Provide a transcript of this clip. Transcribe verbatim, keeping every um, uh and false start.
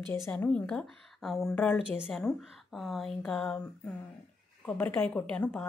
చేశాను, ఇంకా ఉండ్రాళ్ళు చేశాను, ఇంకా కొబ్బరికాయ కొట్టాను.